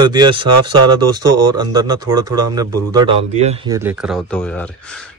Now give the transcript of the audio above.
कर दिया साफ सारा दोस्तों, और अंदर ना थोड़ा थोड़ा हमने बरूदा डाल दिया। ये लेकर आओ तो यार।